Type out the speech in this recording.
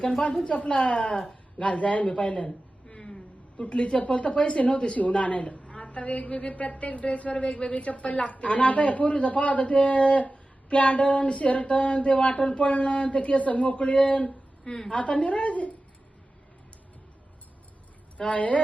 बांधून चपला घाल जाय मी पहिल्यांदा. तुटली चप्पल तर पैसे नव्हते शिवून आणायला. आता वेगवेगळी प्रत्येक ड्रेसवर वेगवेगळी चप्पल लागते. आणि आता हे पोरीचं पाहत ते पॅन्टन शर्टन ते वाटण पळणं ते केस मोकळेन. आता निराळचे काय.